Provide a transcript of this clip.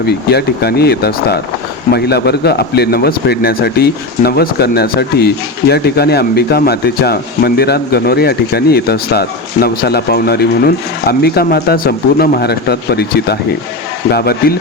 भाविक या ठिकाणी येत असतात. महिला वर्ग आपले नवस फेडण्यासाठी, नवस करण्यासाठी या ठिकाणी अंबिका मातेच्या मंदिरात गणोरे या ठिकाणी येत असतात. नवसाला पावणारी म्हणून अंबिका माता संपूर्ण महाराष्ट्रात परिचित आहे. गावातील.